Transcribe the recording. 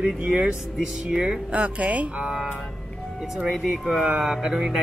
Years this year. Okay. It's already canonized.